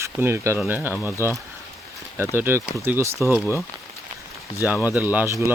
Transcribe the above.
পুষ্কুনির কারণে আমরা এতটাই ক্ষতিগ্রস্ত হব যে আমাদের লাশগুলো।